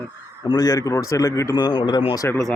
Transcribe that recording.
നമ്മൾ വിചാരിക്കും റോഡ് സൈഡിലൊക്കെ കിട്ടുന്നത് വളരെ മോശമായിട്ടുള്ള.